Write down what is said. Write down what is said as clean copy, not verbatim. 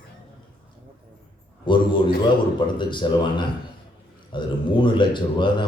1 கோடி ரூபா ஒரு படத்துக்கு செலவானா அதில் 3 லட்சம் ரூபா தான்.